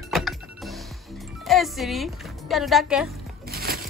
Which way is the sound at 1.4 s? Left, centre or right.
Centre.